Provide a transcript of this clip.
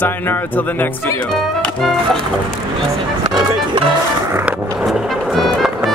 Sayonara till the next video.